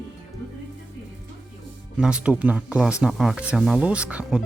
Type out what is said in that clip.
Наступна класна акція на лоск.